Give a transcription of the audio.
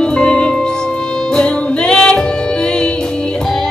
Worse. Well, maybe.